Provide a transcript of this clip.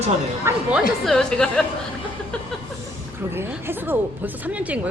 아니 뭐 하셨어요 제가? 그러게 햇수가 벌써 3년째인 거예요?